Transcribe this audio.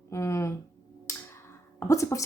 Або це.